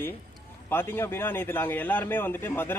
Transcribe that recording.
பார்த்தீங்க அப்படின்னா நேற்று நாங்கள் எல்லாருமே வந்துட்டு மதுரை.